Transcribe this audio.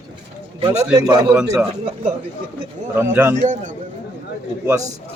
मुस्लिम बांधवांचा रमजान उपवास.